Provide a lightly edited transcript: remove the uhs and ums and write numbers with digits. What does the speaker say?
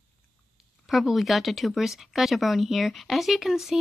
Probably Gacha Tubers, Gacha Brony here. As you can see,